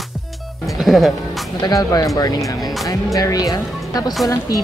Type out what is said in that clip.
Matagal pa yung boarding namin. I'm very, tapos walang TV.